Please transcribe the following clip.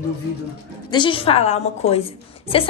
Duvido. Deixa eu te falar uma coisa. Você